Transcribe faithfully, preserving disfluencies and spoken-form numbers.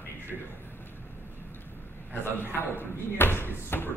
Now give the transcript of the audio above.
Be trivial. Has unparalleled convenience, is super.